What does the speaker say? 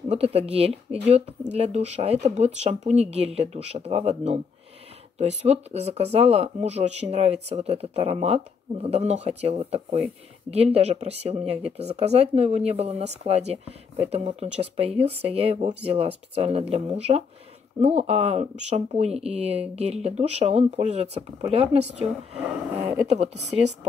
Вот это гель идет для душа, а это будет шампунь и гель для душа, два в одном. То есть вот заказала, мужу очень нравится вот этот аромат. Он давно хотел вот такой гель, даже просил меня где-то заказать, но его не было на складе. Поэтому вот он сейчас появился, я его взяла специально для мужа. Ну, а шампунь и гель для душа, он пользуется популярностью. Это вот из средств по